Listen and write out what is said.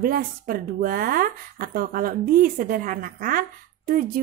Per 2 atau kalau disederhanakan 7.